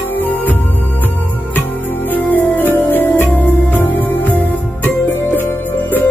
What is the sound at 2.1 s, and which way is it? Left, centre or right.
Music, left.